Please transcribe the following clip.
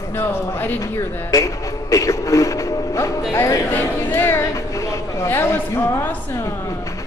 No, I didn't hear that. Oh, I heard thank you there. That was awesome.